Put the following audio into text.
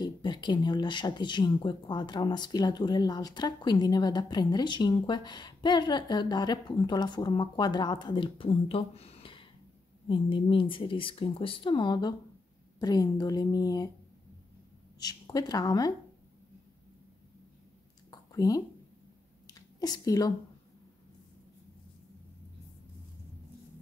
Perché ne ho lasciate 5 qua tra una sfilatura e l'altra, quindi ne vado a prendere 5 per dare appunto la forma quadrata del punto. Quindi mi inserisco in questo modo, prendo le mie 5 trame, ecco qui, e sfilo.